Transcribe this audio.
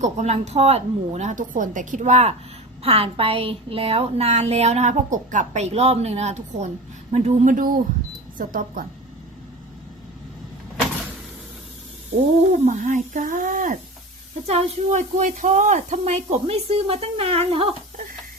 กบกำลังทอดหมูนะคะทุกคนแต่คิดว่าผ่านไปแล้วนานแล้วนะคะเพราะกบกลับไปอีกรอบหนึ่งนะคะทุกคนมาดูมาดู stop ก่อน Oh my god พระเจ้าช่วยกล้วยทอดทำไมกบไม่ซื้อมาตั้งนานแล้ว